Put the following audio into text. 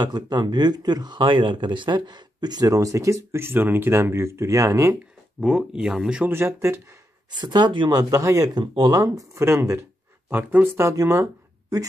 Uzaklıktan büyüktür. Hayır arkadaşlar. 3 üzeri 18 3 üzeri 12'den büyüktür. Yani bu yanlış olacaktır. Stadyuma daha yakın olan fırındır. Baktım stadyuma, 3.